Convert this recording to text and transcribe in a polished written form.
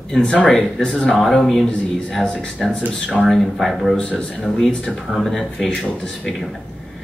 In summary, this is an autoimmune disease, has extensive scarring and fibrosis, and it leads to permanent facial disfigurement.